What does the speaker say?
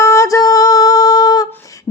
రాజు.